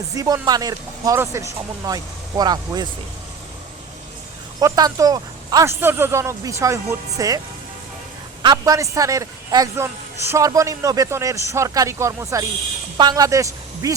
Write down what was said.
জীবনমানের খরচের সমন্বয় করা হয়েছে। অত্যন্ত আশ্চর্যজনক বিষয় হচ্ছে, আফগানিস্তানের একজন সর্বনিম্ন বেতনের সরকারি কর্মচারী বাংলাদেশ 20